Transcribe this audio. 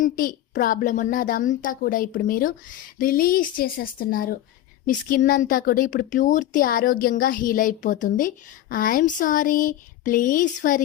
Problem ఉన్నా అదంతా కూడా ఇప్పుడు మీరు రిలీజ్ చేసేస్తున్నారు. మీ స్కిన్ అంతా కూడా ఇప్పుడు పూర్తి ఆరోగ్యంగా హీల్ అయిపోతుంది. I'm sorry, please.